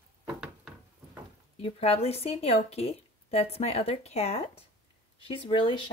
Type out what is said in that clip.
You probably see Gnocchi. That's my other cat. She's really shy.